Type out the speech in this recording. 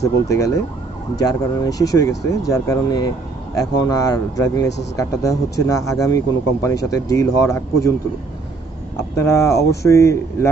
বলতে গেলে, যার কারণে শেষ হয়ে গেছে, যার কারণে এখন আর ড্রাইভিং লাইসেন্স কার্ডটা দেওয়া হচ্ছে না আগামী কোনো কোম্পানির সাথে ডিল হওয়ার আগ পর্যন্ত। আপনারা অবশ্যই।